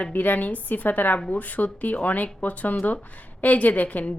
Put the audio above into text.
বিরিয়ানি সিফাতের আব্বুর সত্যি অনেক পছন্দ। এই যে দেখেন।